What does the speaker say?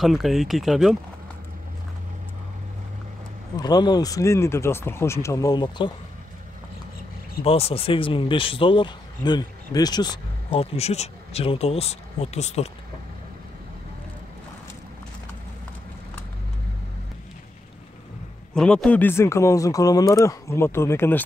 Механика, 2.2 объем. Рама усиленный деп жазыптыр кошумча маалыматка. Баасы 8500 доллар, 0500 63 29 34. Урматтуу биздин каналыбыздын көрөрмандары, урматтуу мекендештер.